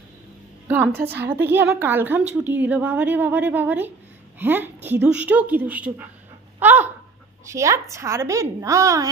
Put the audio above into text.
গামছা ছাড়াতে গিয়ে আমার কালঘাম ছুটিয়ে দিল। বাবারে বাবারে বাবারে, হ্যাঁ কি দুষ্টু কি দুষ্টু। আহ, সে আর ছাড়বে না।